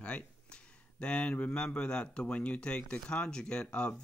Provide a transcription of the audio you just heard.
Right? Then remember that when you take the conjugate of